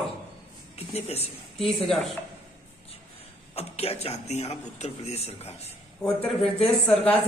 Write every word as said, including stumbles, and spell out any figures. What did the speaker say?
कितने पैसे में? तीस हजार। अब क्या चाहते हैं आप उत्तर प्रदेश सरकार से? उत्तर प्रदेश सरकार।